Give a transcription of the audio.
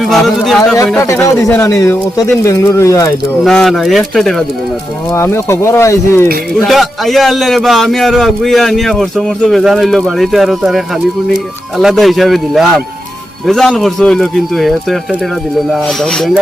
পারো যদি একটা একটা টেকাও দিছে না নি, অতদিন বেঙ্গালুরু রইয়া আইলো। না, না, একটা টেকা দিল না তো। ও, আমি খবর পাইছি। উল্টা আইয়া আনলে রে বা, আমি আরো আগুইয়া আনিয়া খরচ মরচ বেজান অইলো, বাড়িতে আরো তারে খানি খুনি আলাদা হিসাবে দিলাম। বেজান খরচ অইলো, কিন্তু হে তো একটা টেকা দিল না। দেখো, বেঙ্গালুরু।